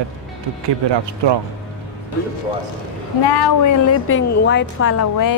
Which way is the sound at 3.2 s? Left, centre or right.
Left.